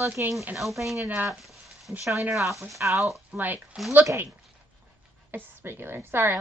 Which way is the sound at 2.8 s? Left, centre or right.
Right.